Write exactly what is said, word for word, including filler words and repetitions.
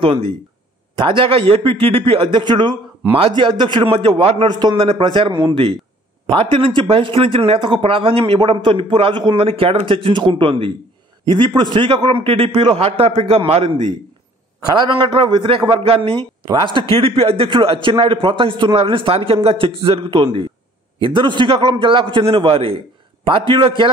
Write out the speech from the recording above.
తాజాగా AP TDP అధ్యక్షుడు, మాజీ అధ్యక్షుడి మధ్య వార్ నడుస్తోందనే ప్రచారం ఉంది. పార్టీ నుంచి బహిష్కరించిన నేతకు ప్రాధాన్యం ఇవ్వడంతో నిప్పు రాజుకుందని కేడర్ చర్చించుకుంటోంది. ఇది ఇప్పుడు శ్రీకాకుళం టీడీపీలో హాట్ టాపిక్ గా మారింది. కళా వెంకట్రావు వ్యతిరేక వర్గాన్ని రాష్ట్ర టీడీపీ అధ్యక్షుడు అచ్చెన్నాయుడు ప్రోత్సహిస్తున్నారని స్థానికంగా చర్చ జరుగుతోంది. ఇద్దరు శ్రీకాకుళం జిల్లాకు చెందిన వారే. పార్టీలో కీలక